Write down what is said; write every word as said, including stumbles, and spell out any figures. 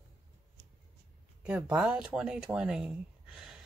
Goodbye, twenty twenty.